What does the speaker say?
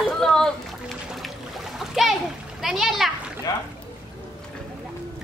Hallo. Oké, Daniela. Ja?